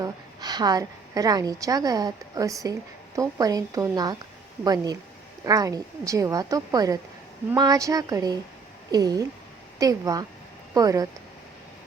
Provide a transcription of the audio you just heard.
हार राणीच्या गळ्यात असेल तोपर्यंत तो नाग बनेल आणि जेव्हा तो परत माझ्याकडे येईल तेव्हा परत.